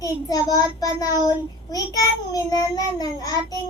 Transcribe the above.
Sa bawat panahon, wikang minana ng ating